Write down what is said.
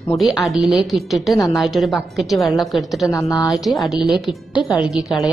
മുടി അടിയിലേക്ക് ഇട്ടിട്ട് നന്നായിട്ടൊരു ബക്കറ്റ് വെള്ളമൊക്കെ എടുത്തിട്ട് നന്നായിട്ട് അടിയിലേക്ക് ഇട്ട് കഴുകി കളയുക.